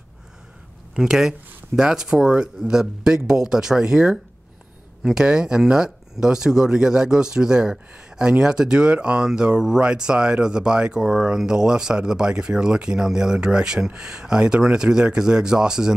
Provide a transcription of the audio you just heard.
Okay, that's for the big bolt that's right here. Okay, and nut. Those two go together. That goes through there. And you have to do it on the right side of the bike or on the left side of the bike if you're looking on the other direction. You have to run it through there because the exhaust is in.